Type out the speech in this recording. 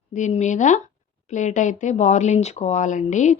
దీని మీద ప్లేట్ అయితే బార్లించుకోవాలండి.